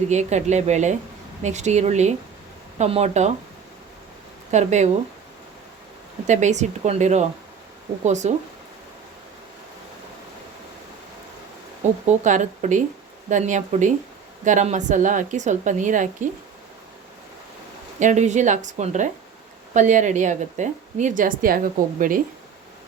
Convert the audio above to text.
ಜೀರಿಗೆ, ಕಡಲೆಬೇಳೆ, ನೆಕ್ಸ್ಟ್ ಈರುಳ್ಳಿ, ಟೊಮೊಟೊ, ಕರಿಬೇವು ಮತ್ತು ಬೇಯಿಸಿಟ್ಕೊಂಡಿರೋ ಹೂಕೋಸು, ಉಪ್ಪು, ಖಾರದ ಪುಡಿ, ಧನಿಯಾ ಪುಡಿ, ಗರಂ ಮಸಾಲ ಹಾಕಿ ಸ್ವಲ್ಪ ನೀರು ಹಾಕಿ 2 ವಿಷಿಲ್ ಹಾಕ್ಸ್ಕೊಂಡ್ರೆ ಪಲ್ಯ ರೆಡಿ ಆಗುತ್ತೆ. ನೀರು ಜಾಸ್ತಿ ಹಾಕೋಕ್ಕೆ ಹೋಗಬೇಡಿ.